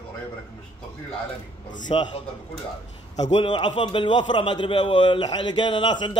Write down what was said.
قريبه، لكن مش التصدير العالمي. البرازيل بتصدر لكل العالم. أقول عفوا بالوفره، ما أدري لقينا ناس عندها.